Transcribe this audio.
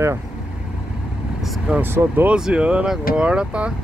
Descansou 12 anos, agora tá.